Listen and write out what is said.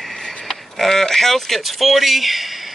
Health gets 40.